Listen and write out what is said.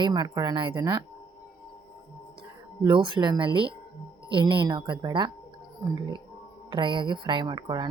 ಮಾಡ್ಕೊಳ್ಳೋಣ ಇದನ್ನು. ಲೋ ಫ್ಲೇಮಲ್ಲಿ, ಎಣ್ಣೆ ಏನು ಹಾಕೋದು ಬೇಡ, ಓನ್ಲಿ ಡ್ರೈ ಆಗಿ ಫ್ರೈ ಮಾಡ್ಕೊಳ್ಳೋಣ.